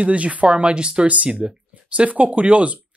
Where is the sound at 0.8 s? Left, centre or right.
Right.